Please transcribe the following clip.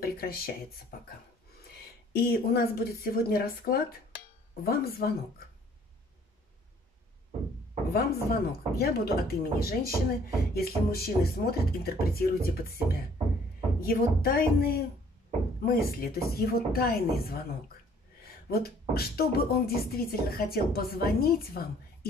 Прекращается пока. И у нас будет сегодня расклад «Вам звонок». Вам звонок. Я буду от имени женщины. Если мужчины смотрят, интерпретируйте под себя. Его тайные мысли, то есть его тайный звонок. Вот что бы он действительно хотел позвонить вам и